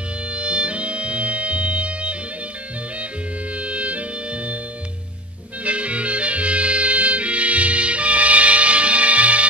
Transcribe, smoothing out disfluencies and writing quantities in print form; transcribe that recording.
(no speech)